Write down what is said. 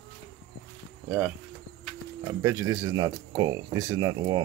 Yeah. I bet you this is not cold. This is not warm.